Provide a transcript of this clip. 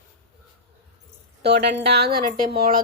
തൊടണ്ടാന്ന് പറഞ്ഞിട്ട് മുളക്.